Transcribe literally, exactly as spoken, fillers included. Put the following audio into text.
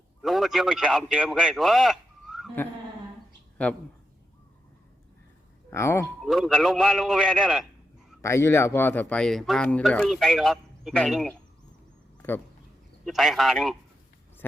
ลงมาเที่ยวชามเจอมันก็ได้ตัว ครับ เอา ลงกันลงมาลงมาแวะได้เหรอ ไปอยู่แล้วพอถ้าไปผ่านอยู่แล้ว มันไม่ไกลหรอกไกลนึง ครับ ที่สายหาหนึ่ง